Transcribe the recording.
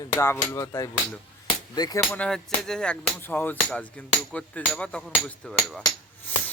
যা বলবো তাই বললো। দেখে মনে হচ্ছে যে একদম সহজ কাজ, কিন্তু করতে যাবা তখন বুঝতে পারবা।